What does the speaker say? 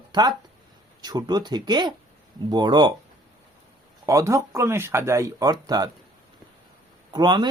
অর্থাৎ ছোট থেকে বড়। অধঃক্রমে সাজাই, অর্থাৎ ক্রমে।